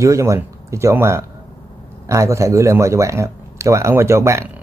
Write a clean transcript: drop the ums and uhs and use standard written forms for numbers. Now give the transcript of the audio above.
Dưới cho mình cái chỗ mà ai có thể gửi lời mời cho bạn. Các bạn ấn vào chỗ bạn.